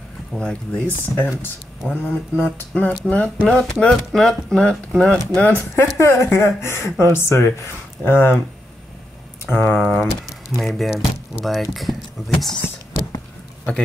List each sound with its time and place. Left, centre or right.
0.3 s speech: centre
5.9 s speech: left
9.5 s speech: left
9.8 s speech: centre